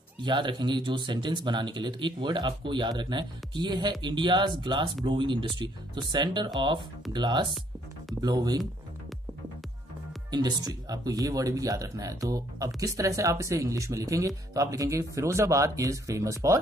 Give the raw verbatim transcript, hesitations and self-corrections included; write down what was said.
याद रखेंगे जो सेंटेंस बनाने के लिए, तो एक वर्ड आपको याद रखना है कि ये है India's glass blowing industry. तो centre of glass blowing industry, आपको ये वर्ड भी याद रखना है। तो अब किस तरह से आप इसे इंग्लिश में लिखेंगे, तो आप लिखेंगे Firozabad is famous for.